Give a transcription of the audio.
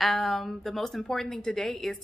The most important thing today is